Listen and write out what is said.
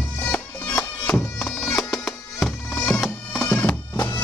(no speech)